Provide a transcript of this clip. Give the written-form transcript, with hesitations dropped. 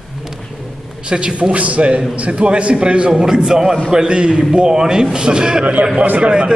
Se ci fosse, se tu avessi preso un rizoma di quelli buoni, praticamente.